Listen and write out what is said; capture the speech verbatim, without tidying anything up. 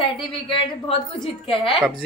Certificate बहुत कुछ जीत के है।